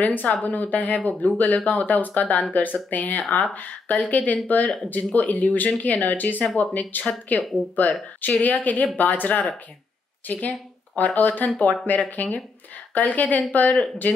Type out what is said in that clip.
रिन साबुन होता है वो ब्लू कलर का होता है, उसका दान कर सकते हैं आप। कल के दिन पर जिनको इल्यूजन की एनर्जीज हैं वो अपने छत के ऊपर चिड़िया के लिए बाजरा रखें, ठीक है, और अर्थन पॉट में रखेंगे। कल के दिन पर जिन